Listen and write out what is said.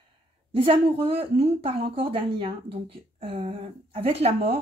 Les amoureux nous parlent encore d'un lien, donc avec la mort.